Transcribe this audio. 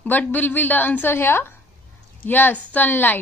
What will be the answer here? Yes, sunlight.